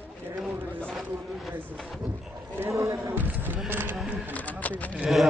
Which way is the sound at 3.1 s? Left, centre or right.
Right.